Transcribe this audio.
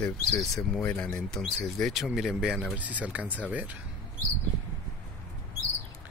Se mueran. Entonces, de hecho, miren, vean, a ver si se alcanza a ver.